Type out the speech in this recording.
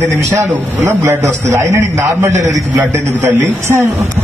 నిమిషాలు బ్లడ్ వస్తుంది. అయినా నీకు నార్మల్ డెలివరీకి బ్లడ్ ఎందుకు తల్లి? సార్.